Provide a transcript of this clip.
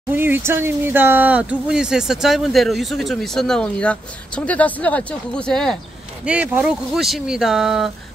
군위 위천입니다. 두 분이서 해서 짧은 대로 유속이 좀 있었나 봅니다. 정대 다 쓸려갔죠, 그곳에? 네, 바로 그곳입니다.